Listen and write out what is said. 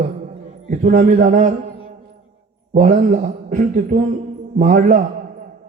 इथून आम्ही जाणार वाळणला, तिथून महाडला.